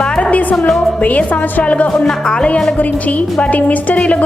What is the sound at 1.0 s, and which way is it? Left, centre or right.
Speech, left.